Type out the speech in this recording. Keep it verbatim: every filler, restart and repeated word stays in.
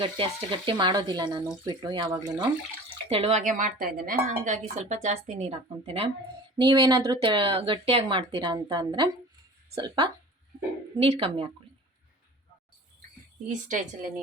ಗಟ್ಟಿ ಅಷ್ಟು ಗಟ್ಟಿ ಮಾಡೋದಿಲ್ಲ ನಾನು ಉಪ್ಪಿಟ್ಟು, ಯಾವಾಗಲೂ ತೆಳುವಾಗೆ ಮಾಡ್ತಾಯಿದ್ದೇನೆ. ಹಾಗಾಗಿ ಸ್ವಲ್ಪ ಜಾಸ್ತಿ ನೀರು ಹಾಕ್ಕೊತೇನೆ. ನೀವೇನಾದರೂ ತೆ ಗಟ್ಟಿಯಾಗಿ ಮಾಡ್ತೀರಾ ಅಂತ ಅಂದರೆ ಸ್ವಲ್ಪ ನೀರು ಕಮ್ಮಿ ಹಾಕ್ಕೊಳ್ಳಿ. ಈ ಸ್ಟೇಜಲ್ಲಿ.